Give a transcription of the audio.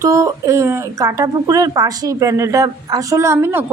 তো কাঁটাপুকুরের পাশেই প্যান্ডেলটা। আসলে আমি না।